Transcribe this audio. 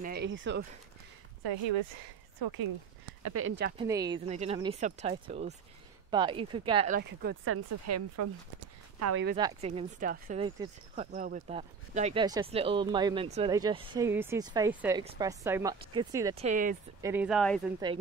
He was talking a bit in Japanese and they didn't have any subtitles, but you could get like a good sense of him from how he was acting and stuff, so they did quite well with that. Like there's just little moments where they just used his face to express so much. You could see the tears in his eyes and things.